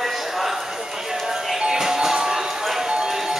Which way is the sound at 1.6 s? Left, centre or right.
Right.